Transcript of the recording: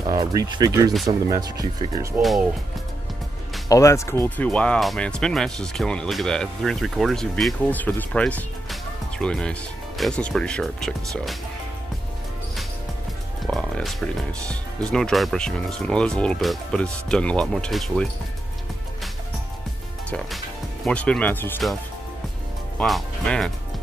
Reach figures and some of the Master Chief figures. Whoa. Oh, that's cool too. Wow, man. Spin Master's killing it. Look at that. 3 3/4 of vehicles for this price. It's really nice. Yeah, this one's pretty sharp. Check this out. Wow, yeah, it's pretty nice. There's no dry brushing on this one. Well, there's a little bit, but it's done a lot more tastefully. So, more Spin Master stuff. Wow, man.